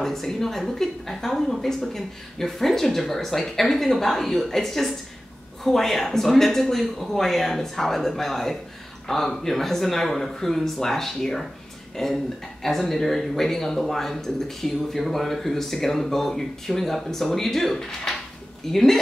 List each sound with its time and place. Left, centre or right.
0.0 s a woman's voice: centre